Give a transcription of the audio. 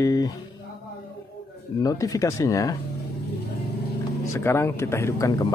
Notifikasinya. Sekarang kita hidupkan kembali.